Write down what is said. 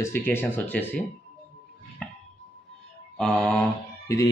Specifications వచ్చేసి ఇది.